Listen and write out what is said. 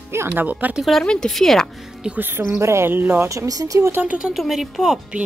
Io andavo particolarmente fiera di questo ombrello, cioè mi sentivo tanto tanto Mary Poppins.